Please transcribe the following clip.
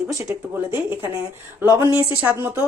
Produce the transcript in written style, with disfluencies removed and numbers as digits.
দিব সেটা একটু বলে দিই। এখানে লবণ নিয়েছি স্বাদ মতো।